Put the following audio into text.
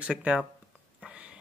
सकते हैं आप।